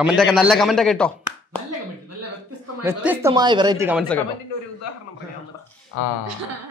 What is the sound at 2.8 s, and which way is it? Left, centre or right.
Speech, centre.